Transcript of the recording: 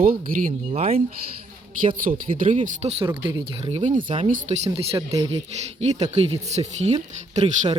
Green Line 500 відривів, 149 гривень замість 179. І такий від Софі, три шари.